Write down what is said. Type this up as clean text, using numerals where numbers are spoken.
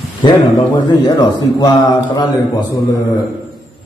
ကဲနီၤ ဒီပုၢ်ဝဲၢ်သ့ၣ် ယအဲၣ်ဒိးသံကွၢ်သရၣ်လ့ကပီၤစိလၢ